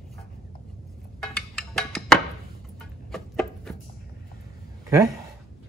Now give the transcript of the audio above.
Okay.